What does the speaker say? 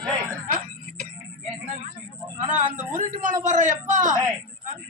ஆனா அந்த உருட்டு மன போற எப்பா.